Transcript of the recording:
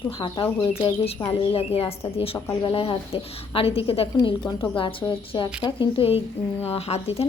একটু হাঁটাও হয়ে যায়, বেশ ভালোই লাগে রাস্তা দিয়ে সকালবেলায় হাঁটতে। আর এদিকে দেখো নীলকণ্ঠ গাছ হয়েছে একটা, কিন্তু এই হাত দিতে।